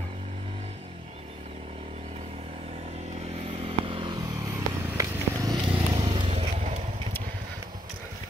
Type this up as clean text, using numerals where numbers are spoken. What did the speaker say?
(no speech)